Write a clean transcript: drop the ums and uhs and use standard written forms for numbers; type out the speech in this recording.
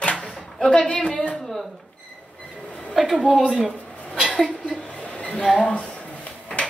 Eu caguei mesmo, mano. Olha que o borrãozinho. Nossa.